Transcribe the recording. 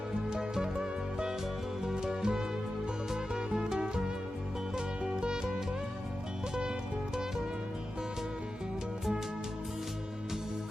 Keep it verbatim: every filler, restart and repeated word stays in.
(no speech)